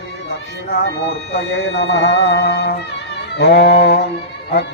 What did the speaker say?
దక్షిణామూర్తయే నమః. ఓం.